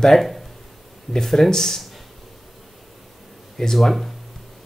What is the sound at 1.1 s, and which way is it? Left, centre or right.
Speech, centre.